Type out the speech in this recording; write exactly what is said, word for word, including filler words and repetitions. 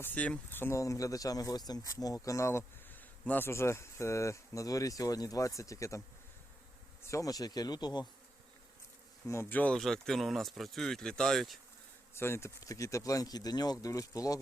Всім шановним глядачам і гостям мого каналу. У нас вже е, на дворі сьогодні двадцять, яке там сьоме чи яке лютого. Ну, бджоли вже активно у нас працюють, літають. Сьогодні теп- такий тепленький деньок, дивлюсь, пилок.